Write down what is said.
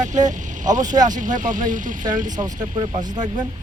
থাকলে অবশ্যই আশিক ভাই পাবনা ইউটিউব চ্যানেলটি সাবস্ক্রাইব করে পাশে থাকবেন।